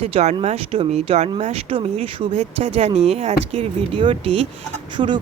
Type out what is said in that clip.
জন্মাষ্টমী। জন্মাষ্টমীর শুভেচ্ছা জানিয়ে আজকের ভিডিওটি শুরু।